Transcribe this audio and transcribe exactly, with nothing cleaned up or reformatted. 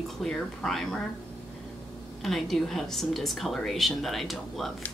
Clear primer, and I do have some discoloration that I don't love.